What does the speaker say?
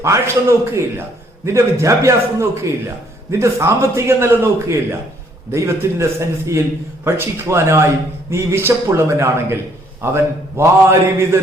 ഭാഷ നോക്കുകയില്ല, നിന്റെ വിദ്യാഭ്യാസം നോക്കുകയില്ല, നിന്റെ സാമ്പത്തിക നില നോക്കുകയില്ല. ദൈവത്തിന്റെ സന്നിധിയിൽ ഭക്ഷിക്കുവാനായി നീ വിശപ്പുള്ളവനാണെങ്കിൽ അവൻ വാരി.